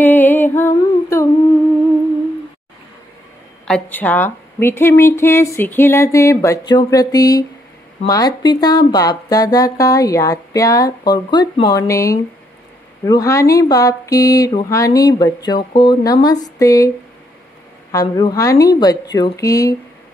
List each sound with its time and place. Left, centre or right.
0.0 s music: centre
3.6 s speech: centre
17.9 s speech: centre